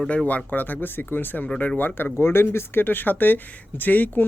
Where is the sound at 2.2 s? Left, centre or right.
Left.